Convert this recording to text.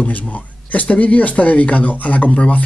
Mismo. Este vídeo está dedicado a la comprobación.